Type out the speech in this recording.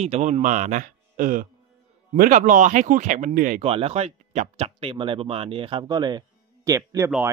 แต่ว่ามันมานะ เออ เหมือนกับรอให้คู่แข่งมันเหนื่อยก่อนแล้วค่อยจับเต็มอะไรประมาณนี้ครับ ก็เลยเก็บเรียบร้อย